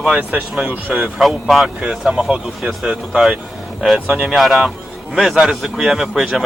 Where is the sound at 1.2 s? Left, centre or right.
Centre.